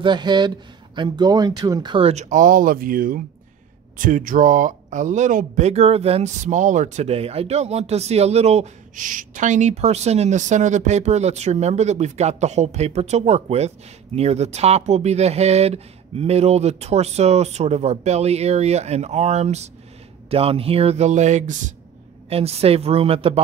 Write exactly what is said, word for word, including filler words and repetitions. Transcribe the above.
The head. I'm going to encourage all of you to draw a little bigger than smaller today. I don't want to see a little sh- tiny person in the center of the paper. Let's remember that we've got the whole paper to work with. Near the top will be the head, middle the torso, sort of our belly area and arms. Down here the legs, and save room at the bottom.